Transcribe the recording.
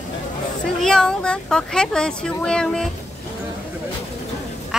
Siu yong đó, có khách rồi siu quen đi.